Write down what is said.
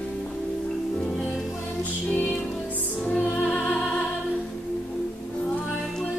And when she was sad, I was.